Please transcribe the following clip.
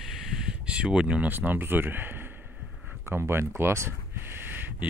Сегодня у нас на обзоре комбайн класс.